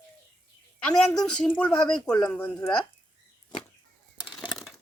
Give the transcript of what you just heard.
আমি একদম সিম্পলভাবেই করলাম বন্ধুরা।